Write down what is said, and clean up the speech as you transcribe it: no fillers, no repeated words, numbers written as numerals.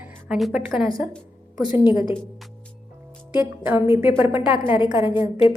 आणि पटकन असं पुसून निघते. ते मी पेपर पण टाकणार आहे, कारण पेपर.